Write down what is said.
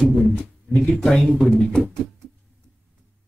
को इंडिकेट, यानी कि टाइम को इंडिकेट।